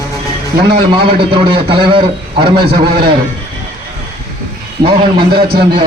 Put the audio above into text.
முன்னாள் மாவட்டத்தினுடைய தலைவர் அருமை சகோதரர் மோகன் மந்திராச்சலம்.